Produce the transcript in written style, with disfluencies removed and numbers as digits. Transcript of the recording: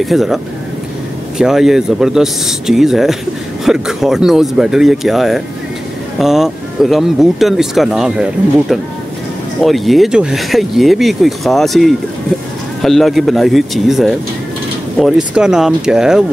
देखें ज़रा क्या ये ज़बरदस्त चीज़ है और God knows better ये क्या है। रमबूटन इसका नाम है, रमबूटन। और ये जो है ये भी कोई ख़ास ही अल्लाह की बनाई हुई चीज़ है। और इसका नाम क्या है?